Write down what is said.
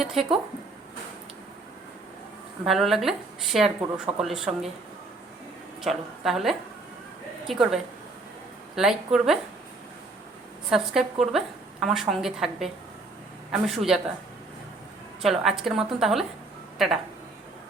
থেকো, ভালো লাগলে শেয়ার করো সকলের সঙ্গে। চলো তাহলে কি করবে, লাইক করবে, সাবস্ক্রাইব করবে, আমার সঙ্গে থাকবে। আমি সুজাতা। চলো আজকের মতন তাহলে টাটা।